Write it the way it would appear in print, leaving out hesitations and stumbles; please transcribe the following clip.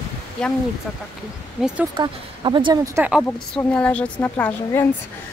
Jamnica taki miejscówka, a będziemy tutaj obok dosłownie leżeć na plaży, więc